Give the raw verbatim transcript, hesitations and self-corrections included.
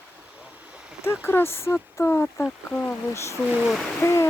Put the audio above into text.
Та красота така, ви що, те.